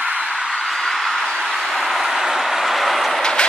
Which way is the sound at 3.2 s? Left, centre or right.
Centre.